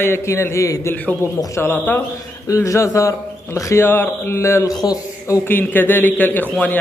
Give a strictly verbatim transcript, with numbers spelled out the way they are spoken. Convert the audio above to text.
كاينه لهيه ديال الحبوب مختلطة، الجزر، الخيار، الخس، وكاين كذلك الاخوان.